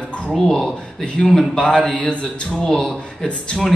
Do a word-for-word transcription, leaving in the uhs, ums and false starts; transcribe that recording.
Cruel. The human body is a tool. It's tuning.